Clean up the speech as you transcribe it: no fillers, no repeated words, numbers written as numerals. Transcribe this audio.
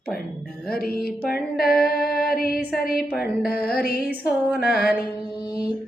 पंढरी पंढरी सरी पंढरी सोनानी.